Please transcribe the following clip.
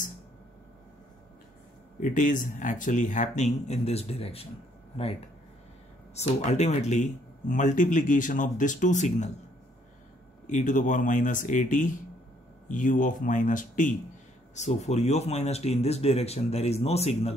It is actually happening in this direction, right? So ultimately multiplication of these two signal, e to the power minus at, u of minus t. So for u of minus t in this direction there is no signal.